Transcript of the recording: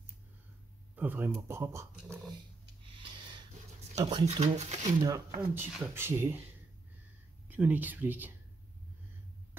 Pas vraiment propre. Après tout, on a un petit papier qui nous explique.